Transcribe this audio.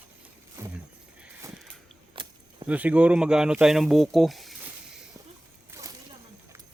So siguro mag-ano tayo ng buko.